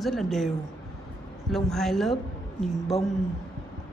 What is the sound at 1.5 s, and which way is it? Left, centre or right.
Speech, centre.